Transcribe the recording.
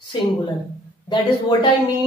singular. That is what I mean.